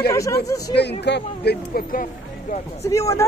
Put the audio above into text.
Așa am zis și eu. Dă-i în cap, dă-i după cap și gata. Să fie odată.